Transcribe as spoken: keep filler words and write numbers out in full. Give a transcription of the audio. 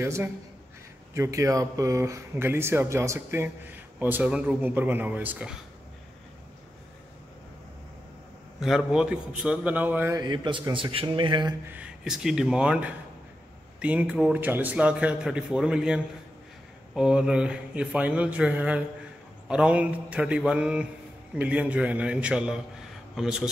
हैं जो कि आप गली से आप जा सकते हैं और सर्वेंट रूम ऊपर बना हुआ है इसका। घर बहुत ही खूबसूरत बना हुआ है, ए प्लस कंस्ट्रक्शन में है। इसकी डिमांड तीन करोड़ चालीस लाख है, thirty four million, और ये फाइनल जो है around thirty one million जो है ना इंशाल्लाह हम इसको।